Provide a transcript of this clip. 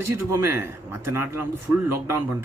நினச்சிட்டு இருப்போமே, மற்ற நாட்டெலாம் வந்து ஃபுல் லாக்டவுன்.